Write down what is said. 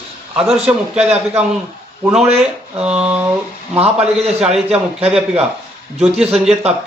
आदर्श मुख्याध्यापिका म्हणून पुनवळे महापालिकेच्या शाळेच्या मुख्याध्यापिका ज्योती संजय तापकीर.